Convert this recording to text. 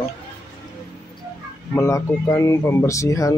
Melakukan pembersihan.